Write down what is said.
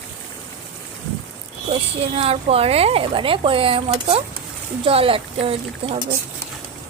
কষিয়ে নেওয়ার পরে এবারে পরিমাণ মতো জল অ্যাড করে দিতে হবে।